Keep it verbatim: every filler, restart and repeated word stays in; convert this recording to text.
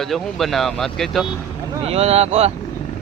જો હું બનાવવામાં કઈ તો. નાખો.